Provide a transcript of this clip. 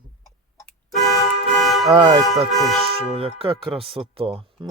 Ай, та ти що, яка красота. Ну,